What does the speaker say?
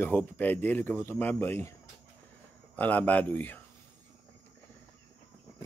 Roupa perto dele que eu vou tomar banho. Olha lá, barulho.